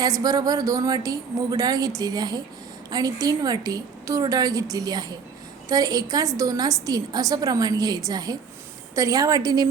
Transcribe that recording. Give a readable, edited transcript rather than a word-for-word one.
त्याचबरोबर 2 वाटी मूग डाळ घेतलेली आहे आणि 3 वाटी तूर डाळ घेतलेली आहे. तर 1 2 3 असं प्रमाण घ्यायचं आहे. तर ह्या वाटीने.